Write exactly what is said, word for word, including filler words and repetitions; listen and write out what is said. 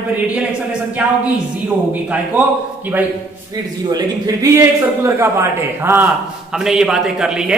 पे radial acceleration क्या होगी, जीरो होगी। काय को कि भाई स्पीड जीरो, लेकिन फिर भी ये एक सर्कुलर का पार्ट है। हाँ, हमने ये बातें कर ली है।